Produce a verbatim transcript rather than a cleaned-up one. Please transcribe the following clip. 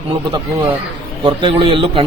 ಮೂಲಭೂತ ಕೊ- ಕೊರತೆಗಳು ಎಲ್ಲೂ ಕಂಡು.